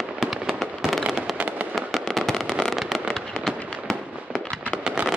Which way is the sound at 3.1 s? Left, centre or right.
Centre.